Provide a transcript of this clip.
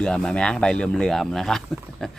ลื่อมๆมาไหมใบเหลื่อมๆนะครับ